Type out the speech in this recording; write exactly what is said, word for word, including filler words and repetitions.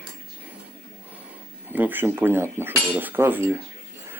В общем, понятно, що я розказую.